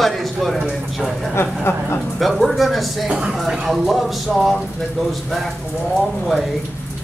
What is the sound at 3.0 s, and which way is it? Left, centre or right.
Speech, centre.